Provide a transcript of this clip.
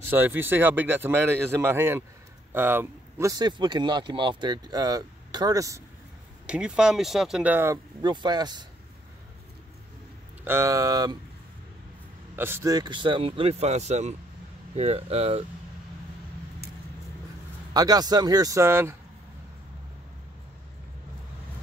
So if you see how big that tomato is in my hand, let's see if we can knock him off there. Curtis, can you find me something real fast? A stick or something. Let me find something here. I got something here, son.